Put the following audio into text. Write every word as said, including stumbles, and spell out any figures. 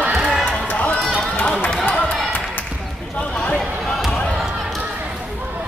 防守，防守，防守，翻位，翻位。